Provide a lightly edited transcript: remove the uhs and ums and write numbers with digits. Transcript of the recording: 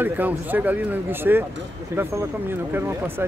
Você chega ali no guichê, você vai falar com a menina, eu quero uma passagem.